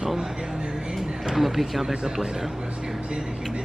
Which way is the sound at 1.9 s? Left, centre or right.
Right.